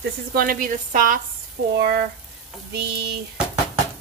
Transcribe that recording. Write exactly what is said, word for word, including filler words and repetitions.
This is gonna be the sauce for the